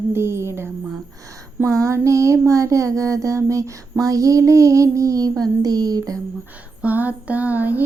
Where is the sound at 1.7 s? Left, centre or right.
Right.